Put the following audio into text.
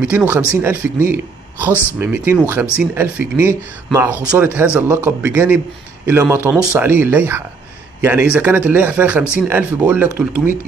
250 ألف جنيه، خصم 250 ألف جنيه مع خسارة هذا اللقب، بجانب إلى ما تنص عليه اللائحة. يعني إذا كانت اللائحة فيها 50 ألف، بقول لك 300.